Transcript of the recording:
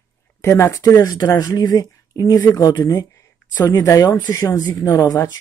Temat tyleż drażliwy i niewygodny, co nie dający się zignorować.